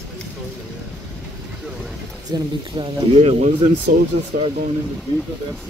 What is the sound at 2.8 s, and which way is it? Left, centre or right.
Speech, right.